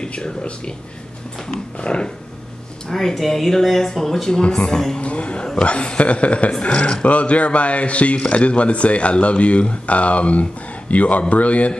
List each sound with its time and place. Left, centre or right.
0.0 s speech: left
1.8 s speech: left
2.9 s speech: centre
4.9 s speech: left